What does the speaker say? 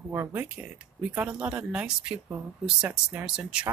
who are wicked. We got a lot of nice people who set snares and traps.